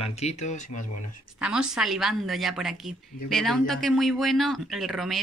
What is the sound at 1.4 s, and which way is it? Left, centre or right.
Speech, centre.